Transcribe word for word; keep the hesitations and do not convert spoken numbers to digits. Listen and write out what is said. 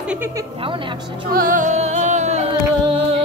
That one actually.